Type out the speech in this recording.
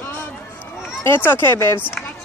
It's okay, babes.